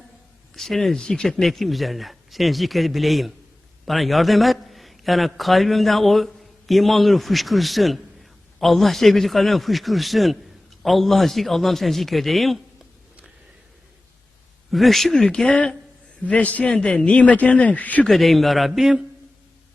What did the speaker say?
Seni zikretmek üzerine. Seni zikredebileyim. Bana yardım et. Yani kalbimden o iman nuru fışkırsın. Allah sevgisi kalbimden fışkırsın. Allah'ım seni zikredeyim. Ve şükrüke ve senin de nimetine de şükredeyim ya Rabbi.